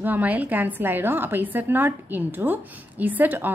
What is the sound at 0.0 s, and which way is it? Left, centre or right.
A woman's voice, right.